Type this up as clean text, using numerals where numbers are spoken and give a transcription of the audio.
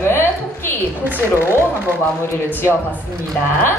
토끼 포즈로 한번 마무리를 지어봤습니다.